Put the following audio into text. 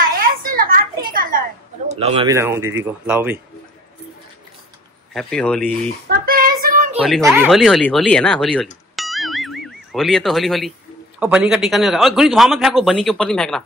ऐसे लगाते हैं कलर। लाओ मैं भी लगाऊं दीदी को, लाओ भी। हैप्पी होली। पापा ऐसे कौन होली होली होली होली होली है ना, होली होली होली है तो होली होली। और बनी का टीका नहीं लगा। और गुनी वहां मत फेंको, बनी के ऊपर नहीं फेंकना।